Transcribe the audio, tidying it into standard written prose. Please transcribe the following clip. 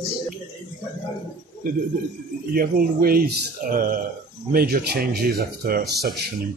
You have always major changes after such an